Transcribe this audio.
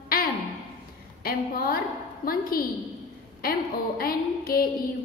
M. M for monkey. MONKEY.